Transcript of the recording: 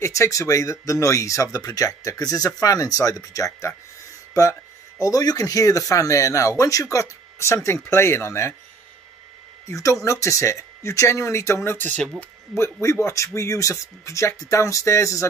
It takes away the noise of the projector because there's a fan inside the projector. But although you can hear the fan there now, once you've got something playing on there, you don't notice it. You genuinely don't notice it. We use a projector downstairs, as